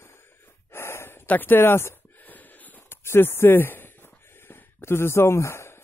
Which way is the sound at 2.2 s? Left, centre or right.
Left.